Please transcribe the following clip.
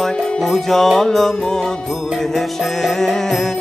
উজ্জ্বল মধুর হেসে।